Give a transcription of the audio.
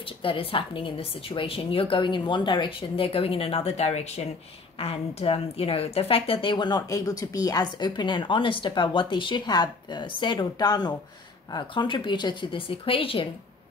That is happening in this situation. You're going in one direction, they're going in another direction. And, you know, the fact that they were not able to be as open and honest about what they should have said or done or contributed to this equation.